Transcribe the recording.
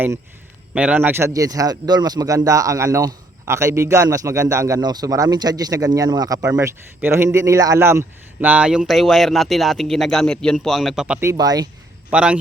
Mayroon nagsuggest, "Dol, mas maganda ang ano, kaibigan, mas maganda ang gano." So maraming charges na ganyan, mga ka-farmers. Pero hindi nila alam na yung tie wire natin na ating ginagamit, yun po ang nagpapatibay. Parang